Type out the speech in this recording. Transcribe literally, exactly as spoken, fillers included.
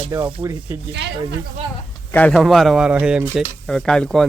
દવા પૂરી થઈ ગઈ. હવે કાલ અમારો વારો છે એમ કે હવે કાલ કોણ.